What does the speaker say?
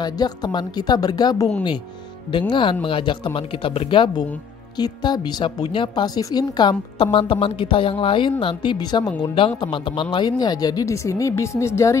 Ajak teman kita bergabung nih. Dengan mengajak teman kita bergabung, kita bisa punya passive income. Teman-teman kita yang lain nanti bisa mengundang teman-teman lainnya. Jadi di sini bisnis jaringan.